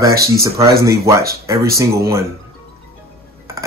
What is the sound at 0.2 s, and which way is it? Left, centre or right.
Speech, centre.